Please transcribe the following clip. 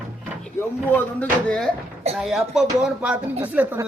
9 உண்டுக்குது. நான் எப்ப போன்னு பார்த்துன்னு விசில்.